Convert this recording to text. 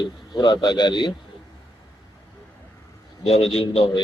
পুরাটা গাড়ি জরাজীর্ণ হয়ে।